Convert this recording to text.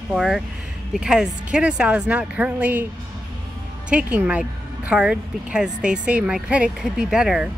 For, because Curacao is not currently taking my card because they say my credit could be better.